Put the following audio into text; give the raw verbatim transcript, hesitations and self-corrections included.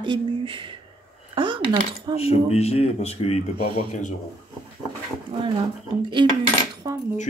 Ému. Ah, on a trois Je suis mots. Obligé parce qu'il ne peut pas avoir quinze euros. Voilà, donc ému, trois mots.